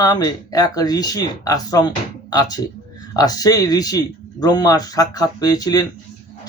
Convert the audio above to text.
নামে এক ঋষির আশ্রম আছে, আর সেই ঋষি ব্রহ্মার সাক্ষাৎ পেয়েছিলেন।